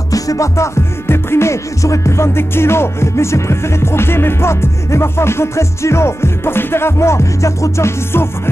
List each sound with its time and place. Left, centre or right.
0.1 s music: left